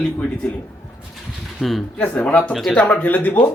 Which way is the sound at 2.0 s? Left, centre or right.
Left.